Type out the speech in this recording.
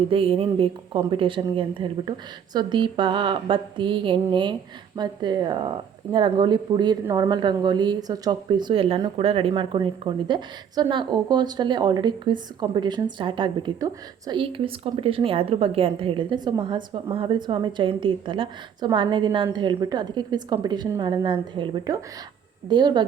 ಏನೇನು ಬೇಕು ಕಾಂಪಿಟೇಷನ್ಗೆ ಅಂತ ಹೇಳಿಬಿಟ್ಟು. ಸೊ ದೀಪ, ಬತ್ತಿ, ಎಣ್ಣೆ ಮತ್ತು ಇನ್ನು ರಂಗೋಲಿ ಪುಡಿ, normal rangoli, so chalk piece ಎಲ್ಲನೂ ಕೂಡ ರೆಡಿ ಮಾಡ್ಕೊಂಡು ಇಟ್ಕೊಂಡಿದ್ದೆ. ಸೊ ನಾ ಹೋಗೋ ಅಷ್ಟರಲ್ಲೇ already quiz competition start ಆಗಿಬಿಟ್ಟಿತ್ತು. ಸೊ ಈ ಕ್ವಿಸ್ ಕಾಂಪಿಟೇಷನ್ ಯಾವುದ್ರ ಬಗ್ಗೆ ಅಂತ ಹೇಳಿದರೆ, ಸೊ ಮಹಾವೀರ ಸ್ವಾಮಿ ಜಯಂತಿ ಇತ್ತಲ್ಲ, ಸೊ ಮಾರನೇ ದಿನ ಅಂತ ಹೇಳಿಬಿಟ್ಟು ಅದಕ್ಕೆ ಕ್ವಿಸ್ ಕಾಂಪಿಟೇಷನ್ ಮಾಡೋಣ ಅಂತ ಹೇಳಿಬಿಟ್ಟು ದೇವ್ರ ಬಗ್ಗೆ.